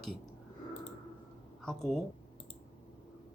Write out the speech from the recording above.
하고.